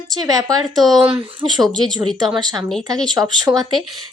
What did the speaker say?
হচ্ছে ব্যাপার। তো সবজির ঝুড়ি তো আমার সামনেই থাকে সব সময়তে।